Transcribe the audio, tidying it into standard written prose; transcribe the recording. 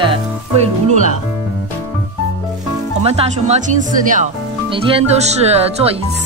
喂露露了。我们大熊猫精饲料每天都是做一次。